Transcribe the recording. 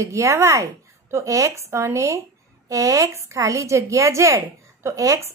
જગ્યા વાય. તો એક્સ અને એક્સ ખાલી જગ્યા ઝેડ. તો એક્સ.